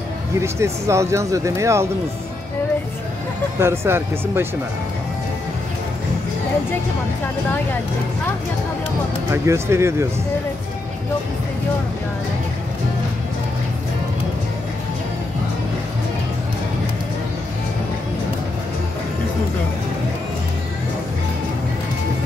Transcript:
Girişte siz alacağınız ödemeyi aldınız. Evet. Darısı herkesin başına. Gelecek ama bir tane daha gelecek. Ah, yakalayamadım. Ha, gösteriyor diyorsun. Evet. Yok, hissediyorum yani.